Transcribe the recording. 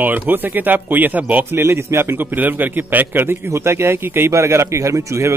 और हो सके तो आप कोई ऐसा बॉक्स ले लें जिसमें आप इनको प्रिजर्व करके पैक कर दें, क्योंकि होता क्या है कि कई बार अगर आपके घर में चूहे